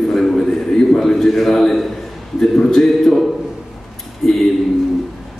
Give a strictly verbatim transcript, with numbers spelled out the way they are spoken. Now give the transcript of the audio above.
Faremo vedere. Io parlo in generale del progetto e.